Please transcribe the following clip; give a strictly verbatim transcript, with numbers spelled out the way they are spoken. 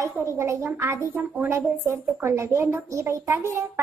காய்கறிகளையும் அதிகம் உணவில் சேர்த்து கொள்ள வேண்டும். இவை தவிர.